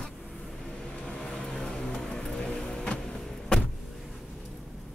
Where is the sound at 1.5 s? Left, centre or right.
Centre.